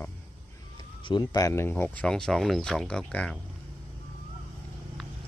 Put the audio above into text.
0816221299